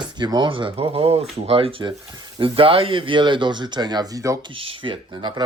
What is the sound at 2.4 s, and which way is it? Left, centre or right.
Speech, right.